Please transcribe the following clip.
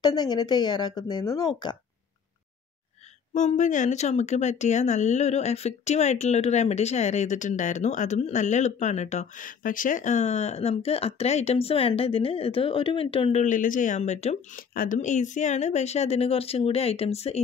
പെട്ടെന്ന് എങ്ങനെ തയ്യാറാക്കുന്നതെന്ന് നോക്കാം. മുമ്പ് ഞാൻ ചുമക്ക് പറ്റിയ നല്ലൊരു എഫക്റ്റീവായിട്ടുള്ളൊരു റെമഡി ഷെയർ ചെയ്തിട്ടുണ്ടായിരുന്നു. അതും നല്ല എളുപ്പമാണ് കേട്ടോ. പക്ഷേ നമുക്ക് അത്ര ഐറ്റംസ് വേണ്ട ഇതിന്. ഇത് ഒരു മിനിറ്റ് കൊണ്ടുള്ളിൽ ചെയ്യാൻ പറ്റും. അതും ഈസിയാണ്. പക്ഷേ അതിന് കുറച്ചും കൂടി ഐറ്റംസ്.